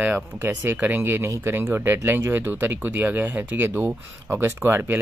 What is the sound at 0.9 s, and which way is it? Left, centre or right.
Speech, right.